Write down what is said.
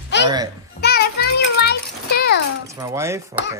All right. Dad, I found your wife too. That's my wife? Okay.